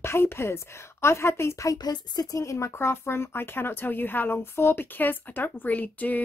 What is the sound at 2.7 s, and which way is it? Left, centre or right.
Speech, left.